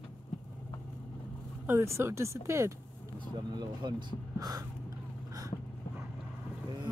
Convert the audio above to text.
Oh, they've sort of disappeared. Must be having a little hunt.